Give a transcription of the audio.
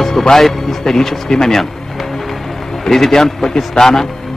Наступает исторический момент. Президент Пакистана.